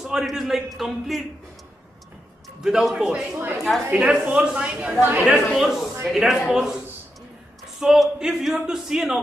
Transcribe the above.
Or it is like complete without pores? It has pores. It has pores. It has pores. So if you have to see an